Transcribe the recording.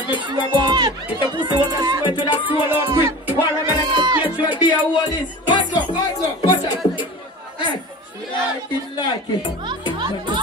Me sure about it. If the pussy was a sure to that soul out quick. One of them get you be a whole list. Watch up, watch up, watch out. Hey, she like it, like it.